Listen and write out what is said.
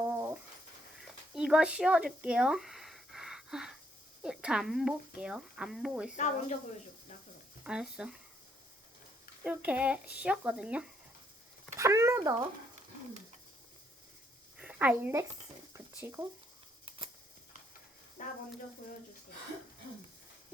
이거 씌워줄게요. 저 안 볼게요. 안 보고 있어요. 나 먼저 보여줘. 나 그럼. 알았어. 이렇게 씌웠거든요. Top loader. 아, 인덱스 붙이고. 나 먼저 보여주세요.